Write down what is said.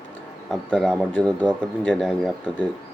আপনারা আমার জন্য দোয়া করবেন যেন আমি আপনাদের।